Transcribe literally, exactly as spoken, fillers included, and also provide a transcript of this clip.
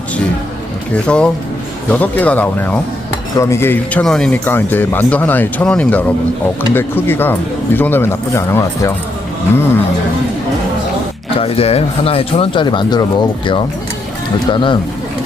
이렇게 해서 여섯 개가 나오네요. 그럼 이게 육천 원이니까 이제 만두 하나에 천 원입니다, 여러분. 어, 근데 크기가 이 정도면 나쁘지 않은 것 같아요. 음. 자, 이제 하나에 천 원짜리 만두를 먹어볼게요. 일단은.